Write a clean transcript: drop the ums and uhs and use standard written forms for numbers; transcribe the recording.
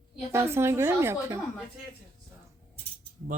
Yeter. Ben sana göre mi Az koydum yapıyorum? ama. Yeter yeter. Sağ ol.